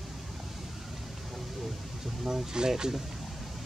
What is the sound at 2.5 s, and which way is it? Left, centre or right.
Speech, right.